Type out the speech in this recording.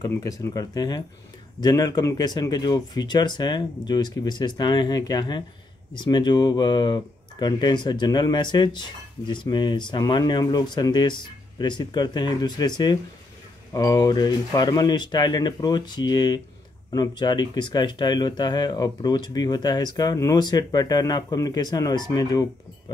Communication करते हैं। General communication के जो फीचर्स हैं, जो इसकी विशेषताएं हैं, क्या हैं? इसमें जो कंटेंट्स है जनरल मैसेज, जिसमें सामान्य हम लोग संदेश प्रेषित करते हैं एक दूसरे से, और informal style and approach, ये अनौपचारिक इसका स्टाइल होता है, अप्रोच भी होता है इसका। No set pattern of communication, और इसमें जो